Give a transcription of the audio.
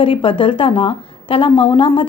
बदलताना त्याला मौनामध्ये.